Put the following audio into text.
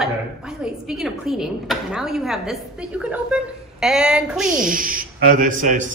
Okay. By the way, speaking of cleaning, now you have this that you can open and clean. Shh. Oh, they say.